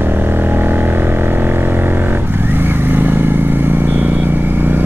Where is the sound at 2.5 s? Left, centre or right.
Right.